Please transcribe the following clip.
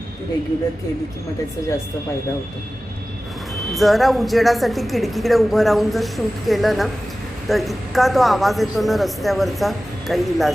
ती रेग्युलर केली की मग त्याचा जास्त फायदा होतो. जरा उजेडासाठी खिडकीकडे उभं राहून जर शूट केलं ना, तर इतका तो आवाज येतो ना रस्त्यावरचा, काही इलाज.